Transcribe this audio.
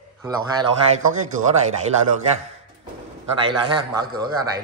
Lầu 2 có cái cửa này đậy lại được nha. Nó đậy lại ha, mở cửa ra đậy.